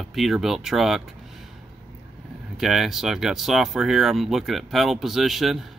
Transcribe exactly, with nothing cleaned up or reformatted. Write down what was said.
Peterbilt truck. Okay, so I've got software here. I'm looking at pedal position.